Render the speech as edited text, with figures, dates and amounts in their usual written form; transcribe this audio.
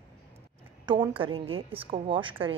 Tone करेंगे, इसको wash करेंगे।